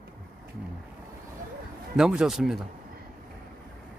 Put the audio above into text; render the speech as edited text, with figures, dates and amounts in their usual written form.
너무 좋습니다.